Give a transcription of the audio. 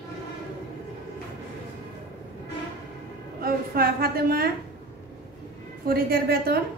ফাতেমা ফরিদের বেতন।